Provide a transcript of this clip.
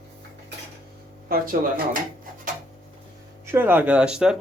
Parçalarını alayım. Şöyle arkadaşlar.